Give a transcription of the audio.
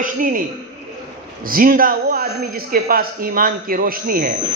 रोशनी नहीं। जिंदा वो आदमी जिसके पास ईमान की रोशनी है।